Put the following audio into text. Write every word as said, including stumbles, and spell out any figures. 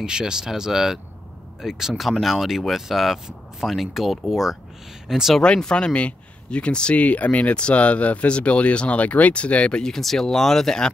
Schist has a, some commonality with uh, finding gold ore. And so right in front of me, you can see, I mean, it's uh, the visibility isn't all that great today, but you can see a lot of the